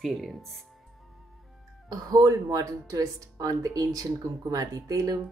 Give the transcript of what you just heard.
Experience. A whole modern twist on the ancient Kumkumadi Tailam.